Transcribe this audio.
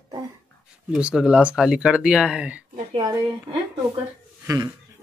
Juice का गिलास खाली कर दिया है।